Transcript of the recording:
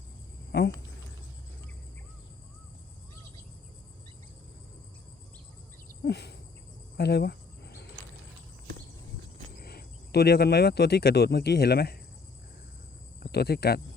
เอ้า อะไรวะ ตัวเดียวกันไหมวะตัวที่กระโดดเมื่อกี้เห็นแล้วไหม กับตัวที่กัด